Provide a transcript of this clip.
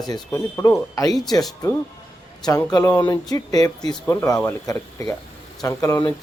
చేసుకొని ఇప్పుడు I chest చంకలో నుంచి టేప్ తీసుకొని రావాలి. కరెక్ట్గా చంకలో నుంచి.